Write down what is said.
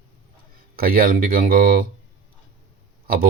கையை அலம்பிக்கோங்கோ. அப்போ.